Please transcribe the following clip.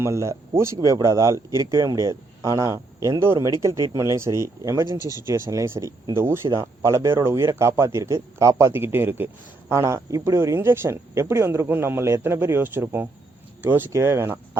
நம்மள ஊசிக்கு பயப்படாத ஆள் இருக்கவே முடியாது. ஆனால் எந்த ஒரு மெடிக்கல் ட்ரீட்மெண்ட்லையும் சரி, எமர்ஜென்சி சுச்சுவேஷன்லையும் சரி, இந்த ஊசி தான் பல பேரோட உயிரை காப்பாற்றிருக்கு, காப்பாற்றிக்கிட்டும் இருக்குது. ஆனால் இப்படி ஒரு இன்ஜெக்ஷன் எப்படி வந்திருக்கும்னு நம்மள எத்தனை பேர் யோசிச்சிருப்போம்? யோசிக்கவே வேணாம்.